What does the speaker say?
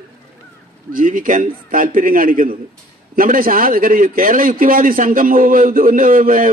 ജീവിക്കാൻ താല്പര്യം കാണിക്കുന്നത്. നമ്മുടെ കേരള യുക്തിവാദി സംഘം.